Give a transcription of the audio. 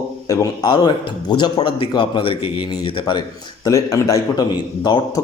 এবং আরও একটা বোঝাপড়ার দিকেও আপনাদেরকে এগিয়ে নিয়ে যেতে পারে। তাহলে আমি ডাইকোটমি দ্ব্যর্থক।